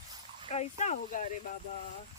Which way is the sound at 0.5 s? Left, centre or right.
Left.